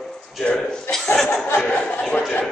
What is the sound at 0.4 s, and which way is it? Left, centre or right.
Speech, centre.